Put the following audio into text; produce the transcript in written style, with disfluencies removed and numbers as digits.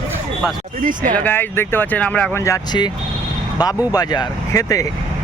বাস। Hello guys, দেখতে পাচ্ছেন আমরা এখন যাচ্ছি বাবু বাজার খেতে।